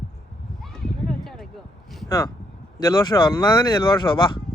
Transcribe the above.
ആ ജലദോഷമോ? ഒന്നാം തന്നെ ജലദോഷമോ? വാ.